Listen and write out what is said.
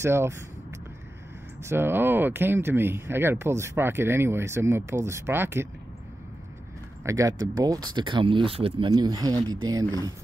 Self. So, oh, it came to me. I got to pull the sprocket anyway, so I'm going to pull the sprocket. I got the bolts to come loose with my new handy dandy.